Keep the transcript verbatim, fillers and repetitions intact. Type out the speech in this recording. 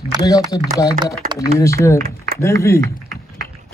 Big up to Baghdad leadership. Davey.